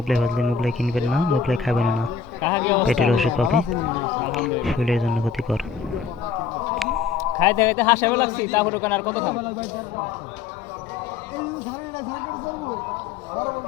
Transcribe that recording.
মোগলাই ভাজলে মোগলাই কিনবেন না, মোগলাই খাবেন না, পেটের অসুখ হবে, শরীরের জন্য ক্ষতিকর। খাইতে খাইতে হাসাবে লাগছি, তারপরে ওখানে আর কত খাবো।